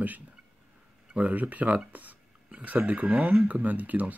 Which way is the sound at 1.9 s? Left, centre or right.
Right.